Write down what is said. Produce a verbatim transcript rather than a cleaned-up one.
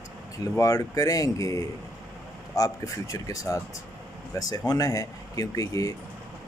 खिलवाड़ करेंगे तो आपके फ्यूचर के साथ वैसे होना है, क्योंकि ये।